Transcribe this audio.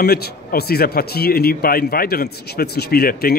Mit aus dieser Partie in die beiden weiteren Spitzenspiele gegen